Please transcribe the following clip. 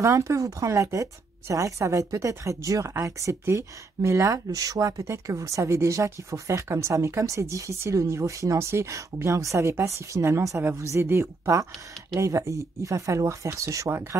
Ça va un peu vous prendre la tête. C'est vrai que ça va peut-être être dur à accepter, mais là, le choix, peut-être que vous le savez déjà qu'il faut faire comme ça, mais comme c'est difficile au niveau financier, ou bien vous ne savez pas si finalement ça va vous aider ou pas, là, il va falloir faire ce choix.